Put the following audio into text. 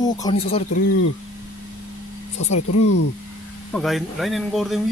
蚊に刺されてる。刺されとる。まあ、来年ゴールデンウィ